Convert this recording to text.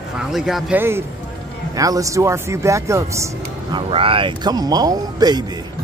Finally got paid. Now let's do our few backups. All right, come on, baby.